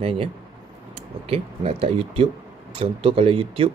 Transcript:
Sebenarnya. Okey, nak letak YouTube. Contoh kalau YouTube.